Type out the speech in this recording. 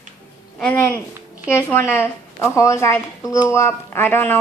And then here's one of the holes I blew up. I don't know.